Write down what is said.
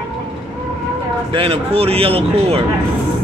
Dana, pull the yellow cord.